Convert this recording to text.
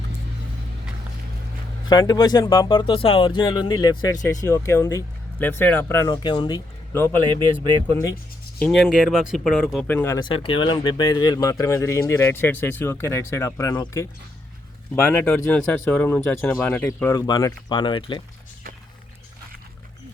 Front position బంపర్తో సహా original ఉంది. Left side సెసి okay ఉంది. Left side apron okay ఉంది. లోపల ఏబిఎస్ బ్రేక్ ఉంది. Engine gear box ఇప్పటివరకు ఓపెన్ కాలేదు సార్. కేవలం 75,000 మాత్రమే తిరిగింది. Right side chassis okay, right side apron okay. Bonnet original sir. Showroom నుంచి వచ్చిన బానట్. ఇప్పటివరకు బానట్ పానవెట్లే.